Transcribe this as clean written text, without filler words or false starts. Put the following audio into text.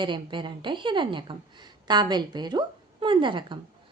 ఏం పేరంటే హిరణ్యకం, తాబేలు పేరు మందరకం.